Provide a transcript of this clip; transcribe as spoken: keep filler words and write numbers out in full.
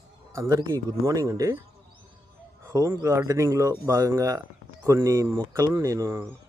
అందరికీ good morning అండి. Home గార్డెనింగ్లో భాగంగా కొన్ని మొక్కలను నేను.